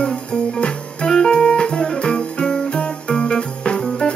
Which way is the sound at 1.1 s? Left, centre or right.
Centre.